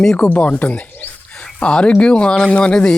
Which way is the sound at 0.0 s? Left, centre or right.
Centre.